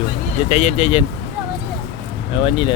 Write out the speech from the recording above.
เดี๋ยวใจเย็นใจเย็น เออ ไว้นี่เลย.